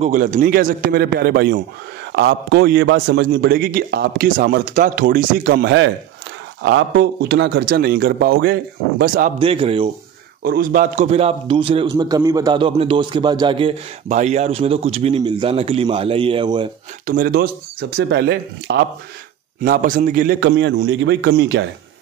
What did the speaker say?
को गलत नहीं कह सकते मेरे प्यारे भाइयों। आपको ये बात समझनी पड़ेगी कि आपकी सामर्थ्यता थोड़ी सी कम है, आप उतना खर्चा नहीं कर पाओगे, बस आप देख रहे हो और उस बात को फिर आप दूसरे उसमें कमी बता दो अपने दोस्त के पास जाके, भाई यार उसमें तो कुछ भी नहीं मिलता, नकली माल है, ये है वो है। तो मेरे दोस्त सबसे पहले आप नापसंद के लिए कमियां ढूंढिए कि भाई कमी क्या है।